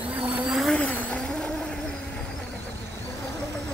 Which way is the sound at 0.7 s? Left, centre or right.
Centre.